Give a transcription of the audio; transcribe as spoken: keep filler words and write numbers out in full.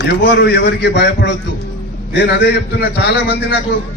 ఎవరు ఎవరికి భయపడొద్దు. నేను అదే చెప్తున్నా. చాలా మంది నాకు.